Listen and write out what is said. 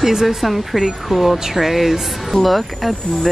These are some pretty cool trays. Look at